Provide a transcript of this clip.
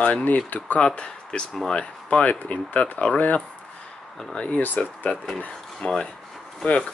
I need to cut this my pipe in that area, and I insert that in my work.